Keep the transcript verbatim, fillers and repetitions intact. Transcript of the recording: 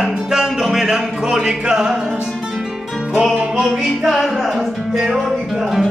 Cantando melancólicas como guitarras eólicas.